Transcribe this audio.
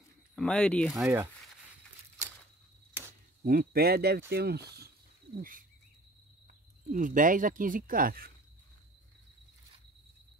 A maioria. Aí, ó. Um pé deve ter uns 10 a 15 cachos.